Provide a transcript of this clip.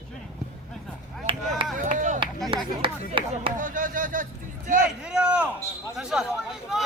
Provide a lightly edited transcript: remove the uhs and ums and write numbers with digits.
내려. 잠시만.